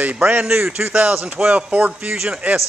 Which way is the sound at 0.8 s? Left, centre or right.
Right.